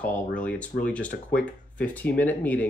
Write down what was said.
Call, really. It's really just a quick 15-minute meeting.